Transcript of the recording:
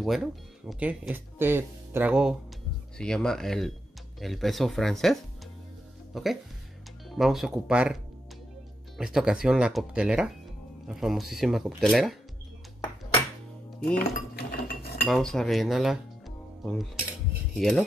Bueno, ok, este trago se llama el beso francés. Ok, vamos a ocupar esta ocasión la coctelera, la famosísima coctelera, y vamos a rellenarla con hielo.